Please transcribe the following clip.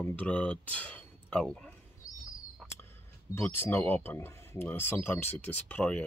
100L. Boots no open. Sometimes it is Proye